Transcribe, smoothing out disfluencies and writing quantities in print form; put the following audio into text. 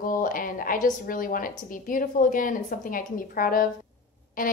And I just really want it to be beautiful again and something I can be proud of. And I